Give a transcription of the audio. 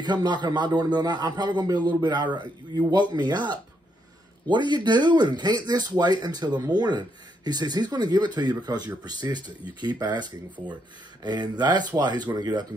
You come knocking on my door in the middle of the night, I'm probably going to be a little bit irate. You woke me up. What are you doing? Can't this wait until the morning? He says he's going to give it to you because you're persistent. You keep asking for it. And that's why he's going to get up and